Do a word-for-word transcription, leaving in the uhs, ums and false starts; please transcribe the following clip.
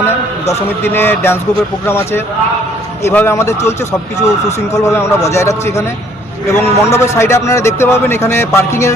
দশমীর দিনে ড্যান্স গ্রুপের প্রোগ্রাম আছে। এভাবে আমাদের চলছে, সব কিছু সুশৃঙ্খলভাবে আমরা বজায় রাখছি এখানে। এবং মণ্ডপের সাইডে আপনারা দেখতে পাবেন এখানে পার্কিংয়ের।